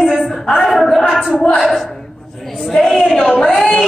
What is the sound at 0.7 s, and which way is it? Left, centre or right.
Speech, centre.